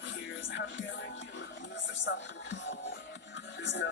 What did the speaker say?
Tears. How can a human lose their self-control? There's no